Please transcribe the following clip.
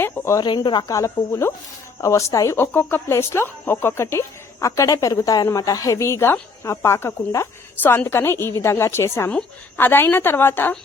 రెండు రకాల పువ్వులు వస్తాయి. ఒక్కొక్క ప్లేస్లో ఒక్కొక్కటి అక్కడే పెరుగుతాయి అన్నమాట, హెవీగా పాకకుండా. సో అందుకనే ఈ విధంగా చేసాము. అదైన తర్వాత.